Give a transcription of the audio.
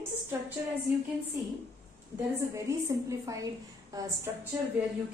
Structure, as you can see, there is a very simplified structure where you